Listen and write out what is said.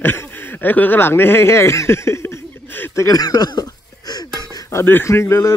ไอ้คนข้างหลังนี่แห้งๆ จะกระโดด เอาดึงดึงเร็วๆ